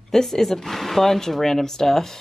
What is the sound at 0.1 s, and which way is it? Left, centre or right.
Speech, centre.